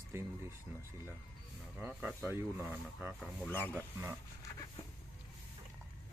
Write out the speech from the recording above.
10 days na sila. Nakakatayo na, nakakamulagat na.